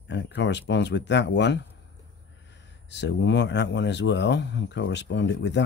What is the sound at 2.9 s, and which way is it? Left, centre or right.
Speech, left.